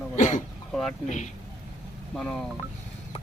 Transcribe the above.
కూడా వాటిని మనం.